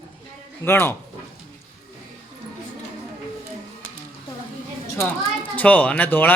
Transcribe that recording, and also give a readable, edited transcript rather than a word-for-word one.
ગણો. 6. 6 અને ધોળા.